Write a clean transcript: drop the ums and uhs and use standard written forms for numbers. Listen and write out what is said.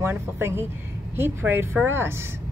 Wonderful thing. He prayed for us.